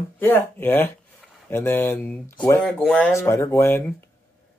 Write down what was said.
Yeah. Yeah. And then Gwen. Spider-Gwen. Spider-Gwen.